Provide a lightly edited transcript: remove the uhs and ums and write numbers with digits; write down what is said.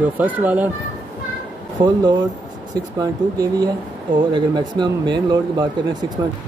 जो फर्स्ट वाला full load 6.2 kV है और अगर maximum main load की बात करें 6.